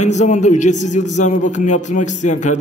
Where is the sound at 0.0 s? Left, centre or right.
Left.